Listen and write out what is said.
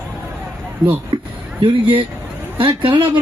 No, ಇವರಿಗೆ ಕನ್ನಡ.